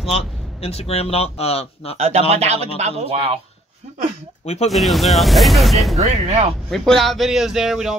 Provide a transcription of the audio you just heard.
Not Instagram, not Wow. We put videos there. Angel's getting greedy now. We put out videos there. We don't.